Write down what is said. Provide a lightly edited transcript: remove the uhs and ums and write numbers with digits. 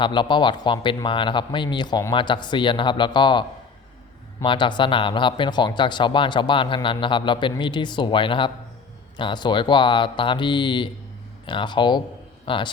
ครับแล้วประวัติความเป็นมานะครับ ไม่มีของมาจากเซียนนะครับ แล้วก็ มาจากสนามนะครับ เป็นของจากชาวบ้านชาวบ้านทั้งนั้นนะครับ แล้วเป็นมีดที่สวยนะครับ สวยกว่าตามที่ เขา